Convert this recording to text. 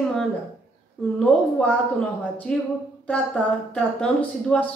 Emana um novo ato normativo tratando-se do assunto.